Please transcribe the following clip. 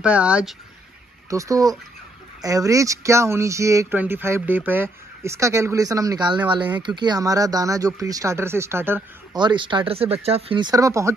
पे आज दोस्तों एवरेज क्या होनी चाहिए एक 25 डे पे, इसका कैलकुलेशन हम निकालने वाले हैं, क्योंकि हमारा दाना जो प्री स्टार्टर से स्टार्टर और स्टार्टर से बच्चा फिनिशर में पहुंच।